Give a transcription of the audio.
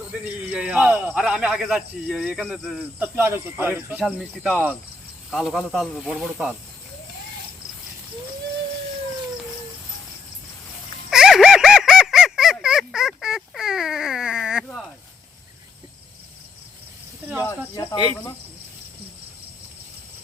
আরে আমি আগে যাচ্ছি এখানে। তা তুই আগে চল, তুই আগে চল। আরে বিশাল মিষ্টি তাল, কালো কালো তাল, বড় বড় তাল। এই।